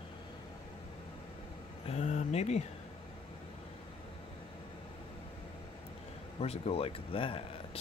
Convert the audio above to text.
Maybe? Where does it go like that?